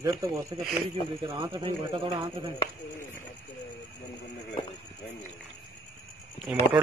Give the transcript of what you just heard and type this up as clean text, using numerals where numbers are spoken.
जब तक हो सके पूरी क्यों लेकर आंत फेंक भट्टा थोड़ा आंत फेंक। ये मोटो।